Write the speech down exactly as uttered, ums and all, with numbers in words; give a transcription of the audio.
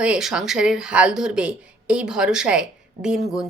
হয়ে সংসারের হাল ধরবে এই ভরসায় দিন গুনছে।